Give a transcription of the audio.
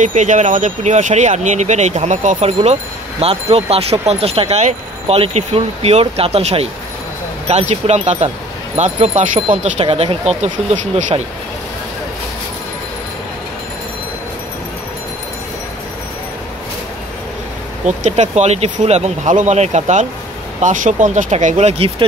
পেয়ে যাবেন আমাদের পূর্ণিমা শাড়ি। আর নিয়ে নেবেন এই ধামাকা অফারগুলো মাত্র 550 টাকায় quality full pure কাতান শাড়ি, কাঞ্চিপুরাম কাতান, মাত্র 550 টাকা। দেখেন কত সুন্দর সুন্দর শাড়ি। প্রত্যেকটা কোয়ালিটি ফুল এবং ভালো মানের কাতান, 550 টাকা। এগুলো গিফটের।